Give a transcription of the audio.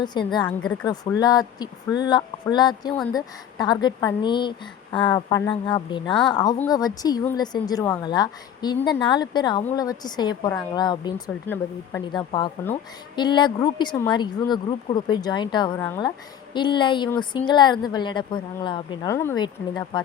சேர்ந்து அங்கே இருக்கிற ஃபுல்லாத்தையும் வந்து டார்கெட் பண்ணி பண்ணாங்க அப்படின்னா அவங்க வச்சு இவங்கள செஞ்சுருவாங்களா, இந்த 4 பேர் அவங்கள வச்சு செய்ய போகிறாங்களா அப்படின்னு சொல்லிட்டு நம்ம வெயிட் பண்ணி தான் பார்க்கணும். இல்லை குரூப்பிசம் மாதிரி இவங்க குரூப் கூட போய் ஜாயிண்ட் ஆகுறாங்களா, இல்லை இவங்க சிங்கிளாக இருந்து விளையாட போகிறாங்களா அப்படின்னாலும் நம்ம வெயிட் பண்ணி தான்.